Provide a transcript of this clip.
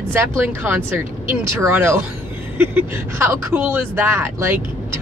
Zeppelin concert in Toronto. How cool is that? Like,